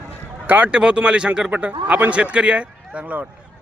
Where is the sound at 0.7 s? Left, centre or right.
Centre.